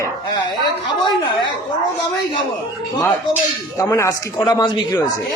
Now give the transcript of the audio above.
হ্যাঁ, এ খাবোই না, কোনো দামেই খাবো না। তার মানে আজকে কটা মাছ বিক্রি হয়েছে?